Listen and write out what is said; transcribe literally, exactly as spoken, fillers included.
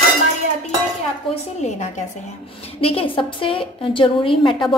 अब बारी आती है कि आपको इसे लेना कैसे है। देखिए, सबसे ज़रूरी मेटाबॉलिज्म।